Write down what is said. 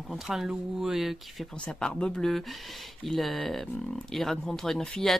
Rencontre un loup qui fait penser à Barbe Bleue. Il rencontre une fillette.